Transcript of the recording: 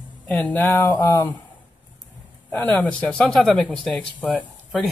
And now, I know I messed up. Sometimes I make mistakes, but